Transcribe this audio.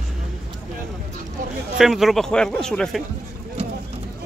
فين مضروب أخويا الراس ولا فين؟